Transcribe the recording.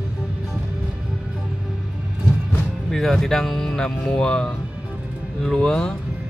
Bây giờ thì đang là mùa lúa.